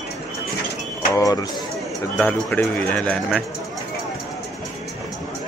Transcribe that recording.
और श्रद्धालु खड़े हुए हैं लाइन में।